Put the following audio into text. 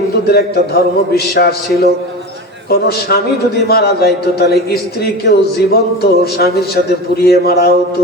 হিন্দুদের একটা ধর্ম বিশ্বাস ছিল, কোন স্বামী যদি মারা যাইতো তাহলে স্ত্রীকেও জীবন্ত স্বামীর সাথে পুড়িয়ে মারা হতো।